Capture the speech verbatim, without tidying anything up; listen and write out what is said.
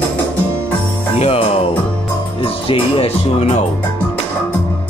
Yo, it's J S U N O.